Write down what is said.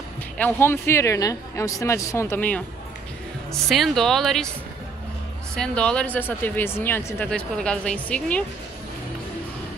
É um home theater, né? É um sistema de som também, ó. 100 dólares. 100 dólares essa TVzinha de 32 polegadas da Insignia.